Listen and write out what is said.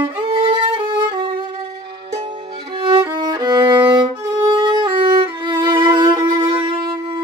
(no speech)